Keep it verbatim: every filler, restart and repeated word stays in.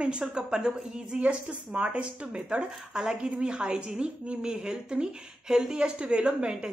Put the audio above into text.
Menstrual cup అనేది ఒక easiest smartest method. అలాగే ఇది మీ హైజీని, మీ హెల్త్ని హెల్తీయెస్ట్ వేలో మెయింటైన్.